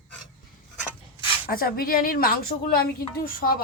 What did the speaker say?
আচ্ছা, বিরিয়ানির মাংসগুলো আমি কিন্তু সব